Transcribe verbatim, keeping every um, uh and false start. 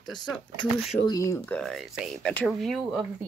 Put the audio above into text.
This up to show you guys a better view of the